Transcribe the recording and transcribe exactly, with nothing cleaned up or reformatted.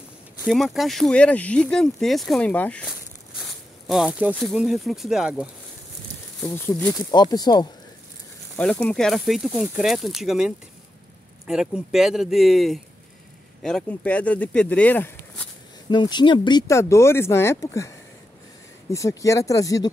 Tem uma cachoeira gigantesca lá embaixo. Ó, aqui é o segundo refluxo de água. Eu vou subir aqui. Ó, pessoal. Olha como que era feito o concreto antigamente. Era com pedra de... Era com pedra de pedreira. Não tinha britadores na época. Isso aqui era trazido.